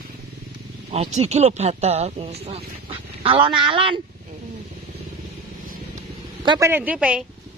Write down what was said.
Aji iki lho batek. Alon-alon. Kowe pengen ndi, Pe?